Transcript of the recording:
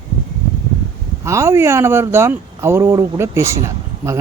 ஆவியானவர் தான் அவரோடு கூட பேசினார்.